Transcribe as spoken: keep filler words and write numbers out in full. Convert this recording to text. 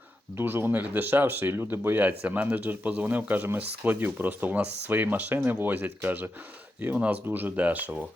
Дуже у них дешевше, і люди бояться. Менеджер позвонив, каже, ми з складів просто у нас свої машини возять, каже, і у нас дуже дешево.